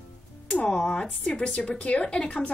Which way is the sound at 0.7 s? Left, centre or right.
Centre.